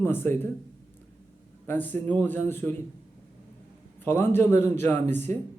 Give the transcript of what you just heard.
Yapılmasaydı ben size ne olacağını söyleyeyim. Falancaların camisi.